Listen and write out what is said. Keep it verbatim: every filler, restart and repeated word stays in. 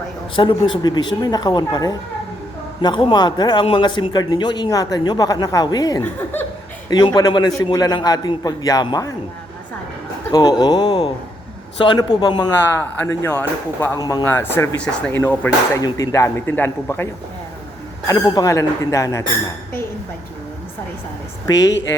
Sa loob ng subdivision, may nakawan pa rin. Naku, mother, ang mga SIM card ninyo, ingatan nyo, baka nakawin. Yung pa naman ang simula ng ating pagyaman. Kaya nga, sana. Oo. So ano po bang mga ano nyo, ano po ba ang mga services na ino-offer niyo sa inyong tindahan? May tindahan po ba kayo? Meron. Ano po pangalan ng tindahan natin, ma'am? Pay in Bajun, Sari-Sari Store. Pay.